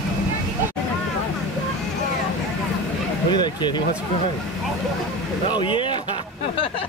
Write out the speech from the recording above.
Look at that kid, he wants to cry. Oh yeah!